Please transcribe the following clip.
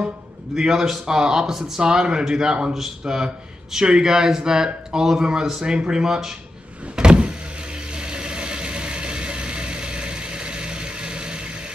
The other opposite side, I'm going to do that one just show you guys that all of them are the same pretty much.